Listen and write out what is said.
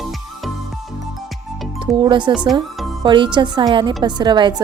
थोडंसं असं पळीच्या साहाय्याने पसरवायचं.